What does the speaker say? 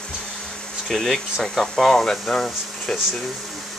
Squelette qui s'incorpore là-dedans, c'est plus facile.